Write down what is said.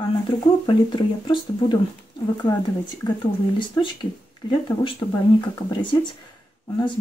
А на другую палитру я просто буду выкладывать готовые листочки для того, чтобы они как образец у нас